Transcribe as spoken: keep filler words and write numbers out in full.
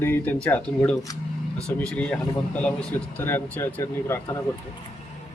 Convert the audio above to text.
त्यांच्या हातून घडो असं मी श्री हनुमंताला व श्री दत्तात्रयांच्या चरणी प्रार्थना करतो.